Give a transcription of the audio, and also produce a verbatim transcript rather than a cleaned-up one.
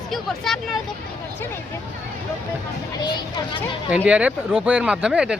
Rescue করছে, আপনারা দেখতেই পাচ্ছেন এই যে রোপের মাধ্যমে রেস্কিউ করছে। এনডিআরএফ রোপওয়ের মাধ্যমে এদের।